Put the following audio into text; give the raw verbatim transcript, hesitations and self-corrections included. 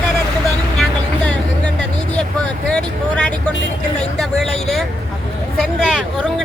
நேரத்துடனும் நாங்கள் இந்த எங்கண்ட நீதியை போ- தேடி போராடி கொண்டிருக்கின்ற இந்த வேளையிலே சென்ற ஒருங்கிணைந்த.